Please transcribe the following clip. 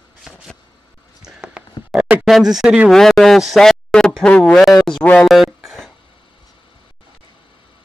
All right, Kansas City Royals, Salvador Perez relic.